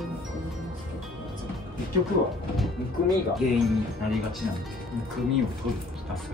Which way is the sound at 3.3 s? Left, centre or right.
Centre.